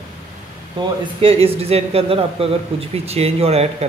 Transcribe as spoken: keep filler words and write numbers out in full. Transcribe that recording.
तो इसके इस डिज़ाइन के अंदर आपको अगर कुछ भी चेंज और ऐड करना।